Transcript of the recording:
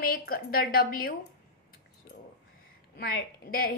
Make the W. So there.